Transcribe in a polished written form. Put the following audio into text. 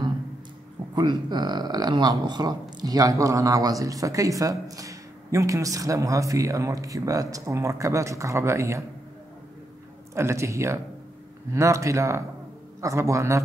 وكل الأنواع الأخرى هي عبارة عن عوازل. فكيف يمكن استخدامها في المركبات أو المركبات الكهربائية التي هي ناقلة، أغلبها ناقلة؟